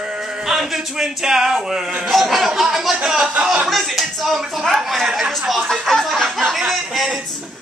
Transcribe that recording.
I'm the Twin Tower. Oh, no, I'm like the, oh, what is it? It's on the top of my head. I just lost it. It's like you're in it and it's.